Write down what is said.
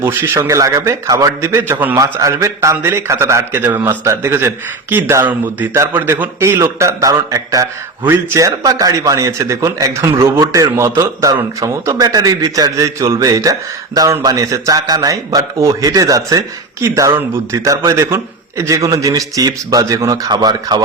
বড়শির সঙ্গে লাগাবে, খাবার দিবে, যখন মাছ আসবে টান দিলেই খাঁচাটা আটকে যাবে মাছটা। দেখেছেন কি দারুণ বুদ্ধি। তারপরে দেখুন এই লোকটা দারুণ একটা হুইল চেয়ার বা গাড়ি বানিয়েছে, দেখুন একদম রোবটের মতো, দারুণ, সম্ভবত ব্যাটারি রিচার্জেই চলবে এটা, দারুণ বানিয়েছে, চাকা নাই বাট ও হেঁটে যাচ্ছে, কি দারুণ বুদ্ধি। তারপরে দেখুন যে কোনো জিনিস চিপস বা যে কোনো খাবার।